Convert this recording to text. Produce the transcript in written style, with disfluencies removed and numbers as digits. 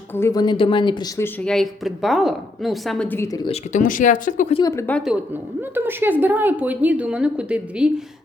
Коли вони до мене прийшли, що я їх придбала, ну саме дві тарілочки, тому що я спочатку хотіла придбати одну. Ну, тому що я збираю по одній, думаю, ну куди дві.